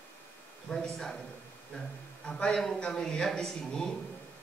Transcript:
Supaya bisa gitu. Nah, apa yang kami lihat di sini,